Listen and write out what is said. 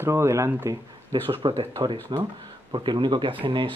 Delante de esos protectores, ¿no? Porque lo único que hacen es